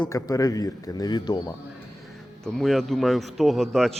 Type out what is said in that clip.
Перевірки невідома. Тому я думаю, в того датчика.